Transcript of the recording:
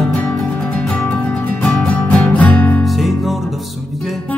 Всей нордов судьбе.